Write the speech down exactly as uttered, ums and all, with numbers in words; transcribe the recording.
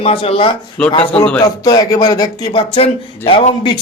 মাশাআল্লাহ। Floor touch কিন্তু ভাই। ফ্লোর টাচ তো একেবারে দেখতেই পাচ্ছেন এবং বিগ।